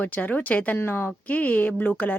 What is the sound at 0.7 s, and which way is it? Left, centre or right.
Speech, left.